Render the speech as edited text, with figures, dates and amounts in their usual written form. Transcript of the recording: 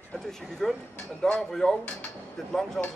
Het is je gegund en daarom voor jou dit lang zal.